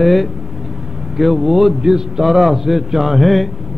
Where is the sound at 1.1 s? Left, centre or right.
Centre.